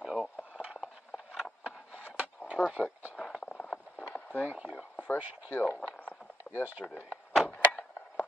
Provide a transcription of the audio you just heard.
Go. Perfect. Thank you. Fresh killed yesterday.